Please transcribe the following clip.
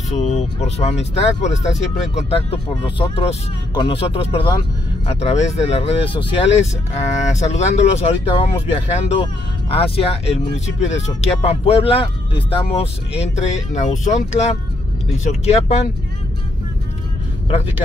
Su amistad, por estar siempre en contacto con nosotros, a través de las redes sociales. Saludándolos, ahorita vamos viajando hacia el municipio de Zoquiapan, Puebla. Estamos entre Nauzontla y Zoquiapan. Prácticamente.